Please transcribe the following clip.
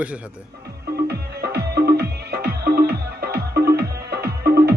সাথে।